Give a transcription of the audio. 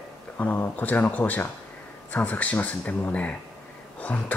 こちらの校舎散策しますんで、もうね、本当。